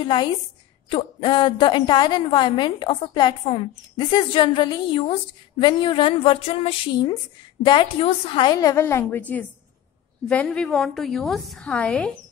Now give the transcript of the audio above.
Visualize to the entire environment of a platform. This is generally used when you run virtual machines that use high level languages. When we want to use high